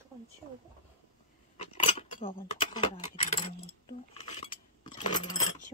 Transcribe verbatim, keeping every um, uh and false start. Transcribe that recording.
수건 치우고 먹은 젓가락이랑 이런 것도 잘 모아서 치워.